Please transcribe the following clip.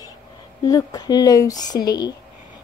Look closely.